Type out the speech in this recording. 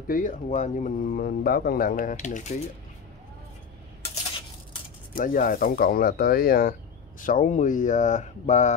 Ký hôm qua như mình báo cân nặng nè, nửa ký. Nó dài tổng cộng là tới 63.